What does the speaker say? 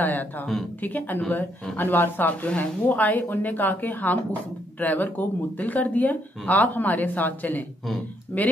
आया था, ठीक है, अनवार साहब जो हैं वो आए, उनने कहा कि हम उस ड्राइवर को मुअत्तल कर दिया, आप हमारे साथ चलें। मेरे।